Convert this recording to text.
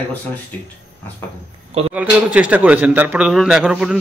Goswami street হাসপাতাল। গতকাল থেকে তো চেষ্টা করেছেন, তারপরে ধরুন এখনো পর্যন্ত।